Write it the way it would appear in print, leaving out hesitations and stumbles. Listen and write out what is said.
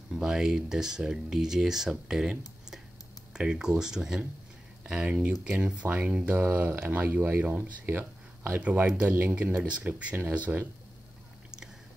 By this DJ Subterranean. Credit goes to him. And you can find the MIUI ROMs here. I'll provide the link in the description as well.